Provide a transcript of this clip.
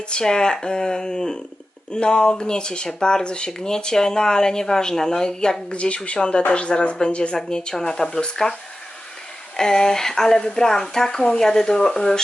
No gniecie się, bardzo się gniecie, no ale nieważne, no jak gdzieś usiądę, też zaraz będzie zagnieciona ta bluzka. Ale wybrałam taką, jadę do